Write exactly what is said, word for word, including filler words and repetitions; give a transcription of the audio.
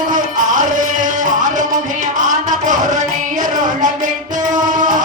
ஆறு ஆறுமுகியான பொருளை அருள வேண்டும்.